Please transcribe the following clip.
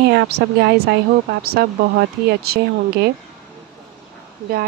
हैं आप सब guys? I hope आप सब बहुत ही अच्छे होंगे।